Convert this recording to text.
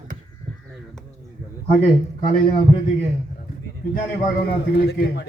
ಹಾಗೆ ಕಾಲೇಜಿನ ಅಭಿವೃದ್ಧಿಗೆ ವಿಜ್ಞಾನ ವಿಭಾಗವನ್ನು ತೆಗಲಿಕ್ಕೆ.